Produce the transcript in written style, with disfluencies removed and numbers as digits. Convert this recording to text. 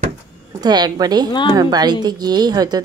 তো একবারে বাড়িতে গিয়েই হয়তো।